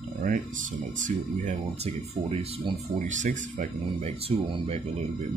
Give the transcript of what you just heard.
All right, so let's see what we have on ticket 146. If I can win back two or win back a little bit.